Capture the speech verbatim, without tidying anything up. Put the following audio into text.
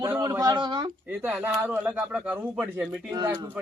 મોટું મોટું ફાડો છો. એ તો એના હારું અલગ આપણે કરવું પડશે, મીટિંગ રાખવી પડશે.